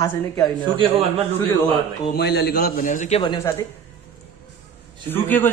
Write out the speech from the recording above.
थाहा छैन क्या होइन। सुकेको भनमा सुकेको हो, मैले अलिक गलत भनेको छु। के भन्यो साथी? सुकेको।